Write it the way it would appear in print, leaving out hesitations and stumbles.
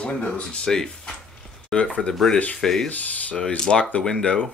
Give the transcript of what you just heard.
Windows. He's safe. Do it for the British phase. So he's blocked the window.